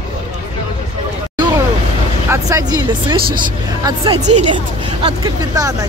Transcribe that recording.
Юру отсадили, слышишь? Отсадили от капитана.